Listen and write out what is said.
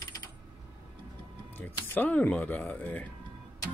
Jetzt zahlen wir da, ey.